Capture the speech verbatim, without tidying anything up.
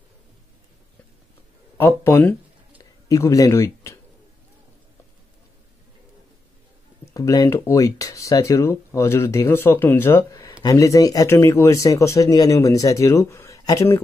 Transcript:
Upon equivalent weight equivalent weight। साथीहरू, हजुर देख्न सक्नुहुन्छ, हामीले चाहिँ एटोमिक वेट चाहिँ कसरी निकाल्यौँ भने साथीहरू, एटोमिक।